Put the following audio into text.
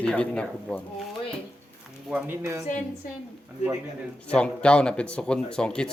ຊີວິດນັກຟຸດບອນ. โอ้ย มันบวมนิดนึง เส้น เส้น มันบวมนิดนึง สองเจ้าน่ะเป็นคนสองจิต